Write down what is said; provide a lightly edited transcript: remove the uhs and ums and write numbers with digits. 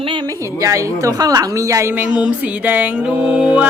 แม่ไม่เห็นใยตรงข้างหลังมีใยแมงมุมสีแดงด้ว